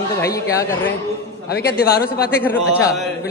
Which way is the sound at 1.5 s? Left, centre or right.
Left.